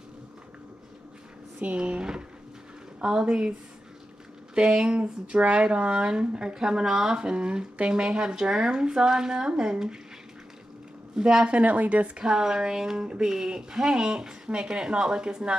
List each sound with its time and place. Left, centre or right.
1.8 s speech: right
4.6 s speech: right
11.1 s speech: right
11.4 s speech: right
12.2 s speech: right